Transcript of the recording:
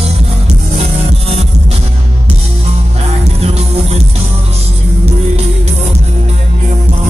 I know it's much too real.